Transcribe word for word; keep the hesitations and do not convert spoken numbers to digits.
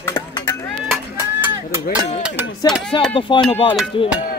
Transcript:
Set, set up the final bout, let's do it, man.